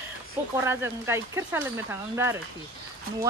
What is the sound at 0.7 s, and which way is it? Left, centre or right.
Speech, centre.